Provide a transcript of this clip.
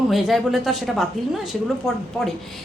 হয়ে যায় বলে তো আর সেটা বাতিল নয়, সেগুলো পরে।